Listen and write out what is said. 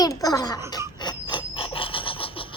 എടുത്തോളാം.